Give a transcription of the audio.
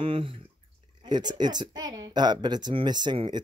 But it's missing.